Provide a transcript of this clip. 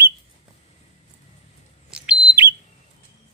(no speech)